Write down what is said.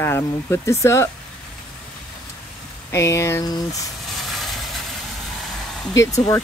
All right, I'm going to put this up and get to work.